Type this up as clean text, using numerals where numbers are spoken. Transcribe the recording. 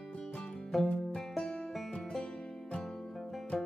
(no speech)